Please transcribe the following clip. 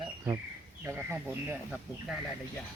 ครับ แล้วก็ข้างบนเนี่ยเราปลูกได้หลายๆอย่าง